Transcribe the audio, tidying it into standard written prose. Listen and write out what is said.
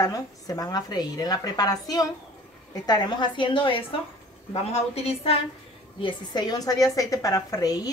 Se van a freír. En la preparación estaremos haciendo eso. Vamos a utilizar 16 onzas de aceite para freír.